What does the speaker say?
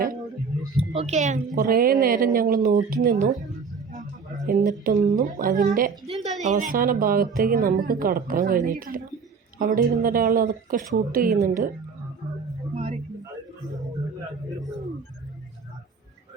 കുറേ നേരം ഞങ്ങൾ നോക്കി നിന്നു. എന്നിട്ടൊന്നും അതിന്റെ അവസാന ഭാഗത്തേക്ക് നമുക്ക് കടക്കാൻ കഴിഞ്ഞിട്ടില്ല. അവിടെ ഇരുന്ന ഒരാൾ അതൊക്കെ ഷൂട്ട് ചെയ്യുന്നുണ്ട്.